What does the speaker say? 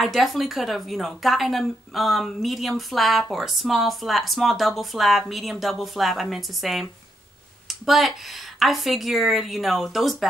I definitely could have, you know, gotten a medium flap or a small flap, small double flap, medium double flap, I meant to say. But I figured, you know, those